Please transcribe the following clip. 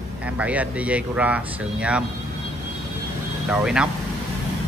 27 inch DJ Cura, sườn nhôm, đội nóc.